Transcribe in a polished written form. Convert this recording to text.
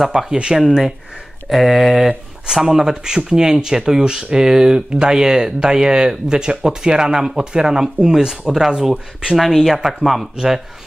Zapach jesienny. Samo nawet psiuknięcie to już daje, wiecie, otwiera nam umysł od razu, przynajmniej ja tak mam, że